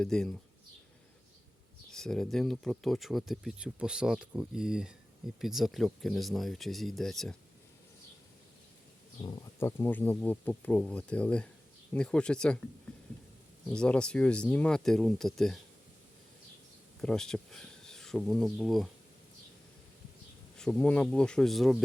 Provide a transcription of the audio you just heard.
Середину. Середину проточувати під цю посадку і під закльопки не знаю, чи зійдеться. О, а так можна було б попробувати, але не хочеться зараз його знімати, рунтати. Краще б, щоб воно було, щоб можна було щось зробити.